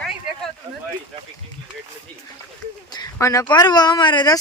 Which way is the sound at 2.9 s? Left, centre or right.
Centre.